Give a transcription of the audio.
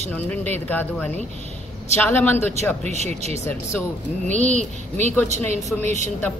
ఉండుండేది కాదు అని చాలామంది వచ్చి అప్రిషియేట్ చేశారు. సో మీకు వచ్చిన ఇన్ఫర్మేషన్ తప్ప.